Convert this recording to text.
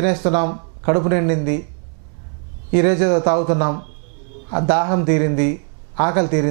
తినేస్తున్నాం, కడుపు నిండింది, ఈరోజు ఏదో తాగుతున్నాం, ఆ దాహం తీరింది, ఆకలి తీరింది.